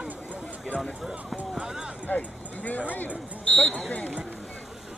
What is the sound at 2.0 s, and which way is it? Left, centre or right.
Speech, left.